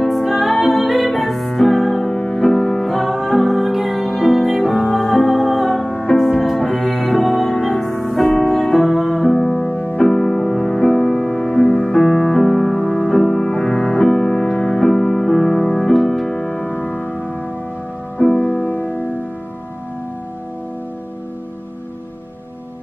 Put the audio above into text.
Skal vi mestre dagen i morgen skal bli vår beste dag.